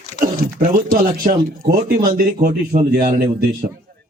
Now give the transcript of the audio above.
ప్రభుత్వ లక్ష్యం కోటి మందిని కోటీశ్వరులు చేయాలనే ఉద్దేశం.